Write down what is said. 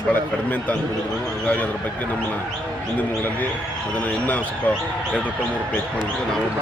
ಭಾಳ ಕಡಿಮೆ ಅಂತ ಅಂದ್ಕೊಂಡಿದ್ರು. ಹಾಗಾಗಿ ಅದ್ರ ಬಗ್ಗೆ ನಮ್ಮನ್ನ ಮುಂದಿನ ದಿನಗಳಲ್ಲಿ ಅದನ್ನು ಇನ್ನೂ ಸ್ವಲ್ಪ 2 ರೂಪಾಯಿ 3 ರೂಪಾಯಿ ಹೆಚ್ಚು ಮಾಡಲಿಕ್ಕೆ ನಾವು.